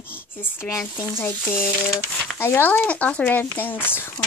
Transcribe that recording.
Just random things I do. I draw like also random things.